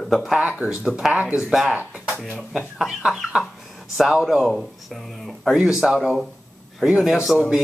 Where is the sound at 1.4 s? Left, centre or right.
Centre.